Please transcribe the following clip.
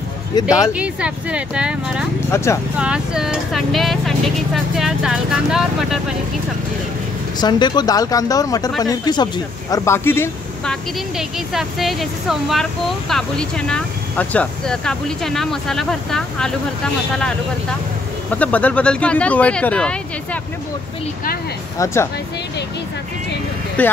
ये दाल के हिसाब से रहता है हमारा। तो आज संडे है, संडे के हिसाब से आज दाल कांदा और मटर पनीर की सब्जी रहती है। संडे को दाल कांदा और मटर पनीर की सब्जी, और बाकी दिन? बाकी दिन डे के हिसाब से, जैसे सोमवार को काबुली चना। काबुली चना, मसाला भरता, आलू भरता, मसाला आलू भरता। मतलब बदल बदल के भी प्रोवाइड कर रहे हो आप? जैसे आपने बोर्ड पे लिखा है। वैसे ही डे के हिसाब से चेंज होते हैं। तो।